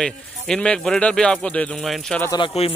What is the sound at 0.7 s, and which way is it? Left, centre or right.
Speech, left.